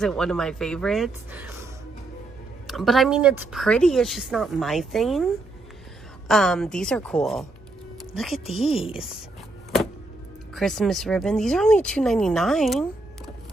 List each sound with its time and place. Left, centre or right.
0.0 s speech: centre
8.7 s speech: centre
10.5 s speech: centre